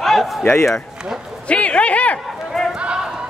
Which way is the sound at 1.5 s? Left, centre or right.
Left.